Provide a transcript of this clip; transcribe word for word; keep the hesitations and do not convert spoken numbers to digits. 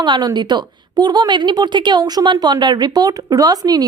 আনন্দিত। পূর্ব মেদিনীপুর থেকে অংশুমান পণ্ডার রিপোর্ট, রসনি।